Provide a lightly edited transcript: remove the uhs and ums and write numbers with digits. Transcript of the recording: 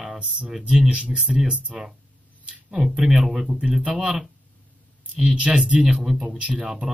с денежных средств. Ну, к примеру, вы купили товар, и часть денег вы получили обратно.